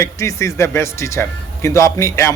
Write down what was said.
Practice is the best teacher. কিন্তু আপনি।